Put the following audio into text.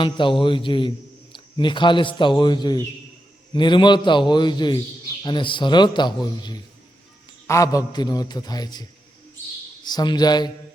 હોવી જોઈએ, નિખાલસતા હોવી જોઈએ, નિર્મળતા હોવી જોઈએ અને સરળતા હોવી જોઈએ. આ ભક્તિનો અર્થ થાય છે. સમજાય?